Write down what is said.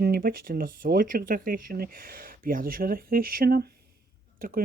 Бачите, носочок захищений, п'яточка захищена. Такою.